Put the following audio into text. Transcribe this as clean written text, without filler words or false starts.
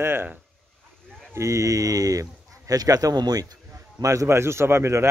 Né? E resgatamos muito. Mas o Brasil só vai melhorar.